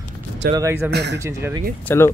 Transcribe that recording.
चलो गाइस अभी हम भी चेंज करेंगे, चलो।